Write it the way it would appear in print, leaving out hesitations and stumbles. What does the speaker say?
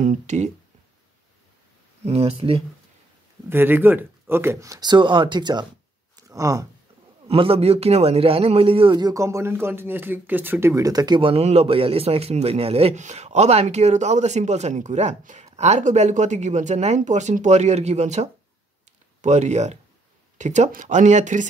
Continuously, very good. Okay, so ठिक छ। मतलब यो किन भनिरह्यो भने मैले यो कम्पाउन्ड कन्टिन्युसली के छुट्टै भिडियो त के बनाउनु, ल भइहाल्यो, यसमा एक्सप्लेन भइ नै हाल्यो है। अब हामी के गरौँ त? अब त सिम्पल छ नि कुरा। आरको भ्यालु कति गिभन छ? 9% per year given छ, पर इयर, ठिक छ। अनि यहाँ थ्री।